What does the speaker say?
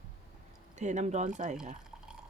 เทน้ำร้อนใส่ค่ะ